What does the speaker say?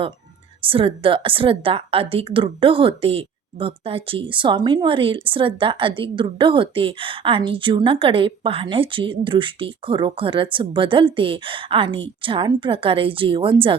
श्रद्धा अधिक दृढ होते. भक्ताची स्वामींवरील श्रद्धा अधिक दृढ होते आणि जीवनाकडे पाहण्याची दृष्टी खरोखरच बदलते आणि छान प्रकारे जीवन.